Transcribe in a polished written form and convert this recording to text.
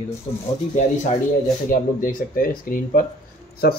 दोस्तों बहुत ही प्यारी साड़ी है, जैसे कि आप लोग देख सकते हैं स्क्रीन पर। सब।